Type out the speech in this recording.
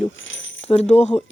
Твердого.